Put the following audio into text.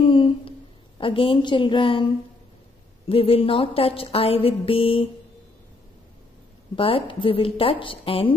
Again children, we will not touch I with B, but we will touch N.